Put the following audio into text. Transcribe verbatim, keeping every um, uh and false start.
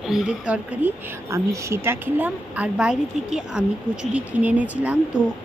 পনিরের তরকারি, আমি সেটা খেলাম। আর বাইরে থেকে আমি কচুরি কিনে এনেছিলাম, তো।